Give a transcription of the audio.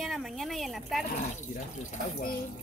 En la mañana y en la tarde. Ah, tiraste agua. Sí.